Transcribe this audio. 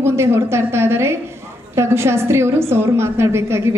ಮುಂದೆ ಹೊರತಾ ಇರ್ತಾ ಇದ್ದಾರೆ ರಘುಶಾಸ್ತ್ರಿ ಅವರು. ಸೊ ಅವರು ಮಾತನಾಡಬೇಕಾಗಿ.